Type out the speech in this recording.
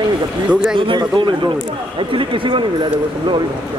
रुक जाएंगे थोड़ा, 2 मिनट 2 मिनट। एक्चुअली किसी को नहीं मिला, देखो सब लोग अभी।